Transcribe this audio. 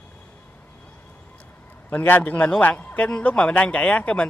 Mình ra giật mình đúng không bạn? Cái lúc mà mình đang chạy á, cái mình.